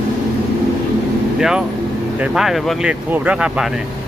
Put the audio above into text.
เดี๋ยวเดี๋ยวพาไปเบิ่งเลขธูปแล้วครับบาดนี้